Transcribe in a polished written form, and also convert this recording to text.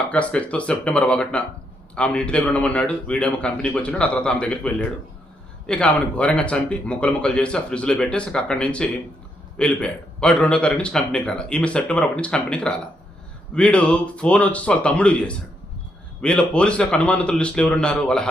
పక్కా స్కెచ్తో September 1న ఆమెను ఇంటి దగ్గర ఉండమన్నాడు. వీడేమో కంపెనీకి వచ్చినాడు. ఆ తర్వాత ఆమె దగ్గరికి వెళ్ళాడు. ఇక ఆమెను ఘోరంగా చంపి ముక్కలు ముక్కలు చేసి ఆ ఫ్రిడ్జ్లో పెట్టేసి అక్కడి నుంచి వెళ్ళిపోయాడు. వాడు 2వ తారీఖు నుంచి కంపెనీకి రాలా. ఈమె సెప్టెంబర్ 1 నుంచి కంపెనీకి రాలా. వీడు ఫోన్ వచ్చి వాళ్ళ తమ్ముడికి చేశాడు. వీళ్ళ పోలీసులకు అనుమానితుల లిస్టులు ఎవరున్నారు? వాళ్ళ